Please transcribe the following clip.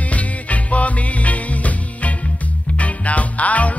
For me. Now how